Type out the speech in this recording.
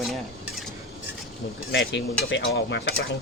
เนี่ย มึงแน่จริงมึงก็ไปเอาออกมาสักลัง